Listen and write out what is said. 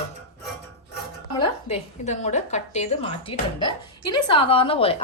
നമ്മൾ ഇതങ്ങോട്ട് കട്ട് ചെയ്ത് മാറ്റിയിട്ടുണ്ട്. ഇനി സാധാരണ പോലെ.